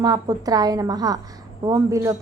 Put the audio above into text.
ఉమాపుత్రాయ నమః. ఓం బిల్వ.